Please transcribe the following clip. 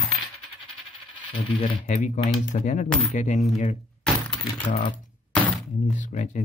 So these are heavy coins, so they are not going to get any here top, any scratches.